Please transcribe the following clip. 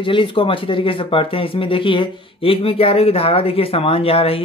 चलिए इसको हम अच्छी तरीके से पढ़ते हैं। इसमें देखिए एक में क्या रही धारा देखिए समान जा रही।